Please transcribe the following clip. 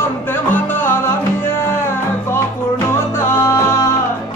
মাতাল আমি এক অপূর্ণতায়।